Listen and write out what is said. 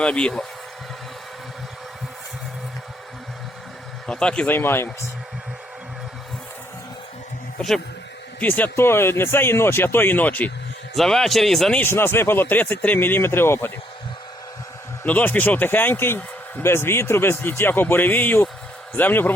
Набігло. Отак і займаємось. Короче, після того, не цієї ночі, а тої ночі. За вечір і за ніч у нас випало 33 мм опадів. Ну, дощ пішов тихенький, без вітру, без ніякого буревію. Землю.